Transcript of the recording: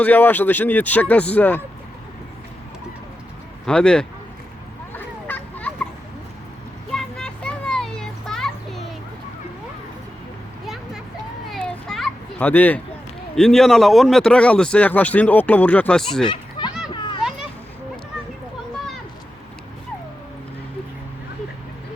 Yavaşladı. Şimdi yetişecekler size. Hadi. Yapmasana öyle Fatih. Yapmasana öyle Fatih. Hadi. Indianalar 10 metre kaldı size yaklaştığında okla vuracaklar sizi.